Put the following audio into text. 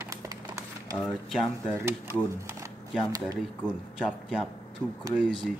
ចាំតែរិះគន់ចាំតែរិះគន់ចាប់ចាប់ too crazy.